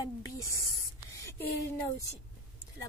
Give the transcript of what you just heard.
Bis. Et Elena aussi.